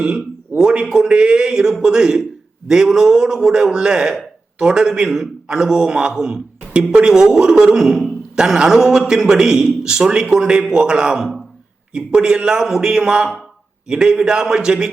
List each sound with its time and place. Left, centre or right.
0.0 s a man's voice: centre